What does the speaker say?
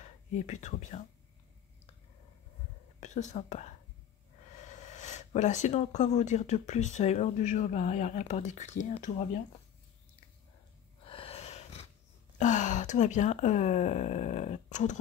Il est plutôt bien. Plutôt sympa. Voilà, sinon, quoi vous dire de plus? Humeur du jour, ben, il n'y a rien de particulier, hein, tout va bien. Ah, tout va bien. Claude.